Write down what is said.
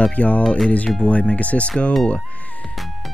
Up, y'all? It is your boy Mega Cisco.